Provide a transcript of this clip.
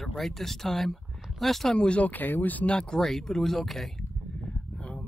Right this time. Last time it was okay. It was not great, but it was okay.